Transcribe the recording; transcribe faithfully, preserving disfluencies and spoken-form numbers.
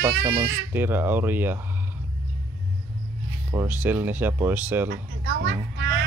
Pa sa Monstera Aurea. For sale ni siya, for sale. Mm.